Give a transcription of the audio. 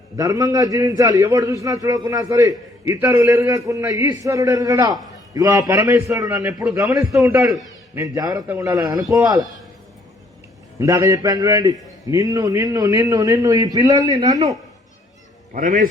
ధర్మంగా జీవించాలి. ఎవడు చూసినా చూడకున్నా సరే ఇతరులు ఎరగకున్న ఈశ్వరుడు ఎరగడా. ఇగో ఆ పరమేశ్వరుడు నన్ను ఎప్పుడు గమనిస్తూ ఉంటాడు, నేను జాగ్రత్తగా ఉండాలని అనుకోవాలి. ఇందాక చెప్పాను చూడండి, నిన్ను నిన్ను నిన్ను నిన్ను ఈ పిల్లల్ని నన్ను పరమేశ్వరుడు.